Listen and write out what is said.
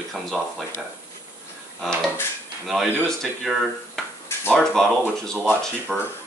It comes off like that. And then all you do is take your large bottle, which is a lot cheaper.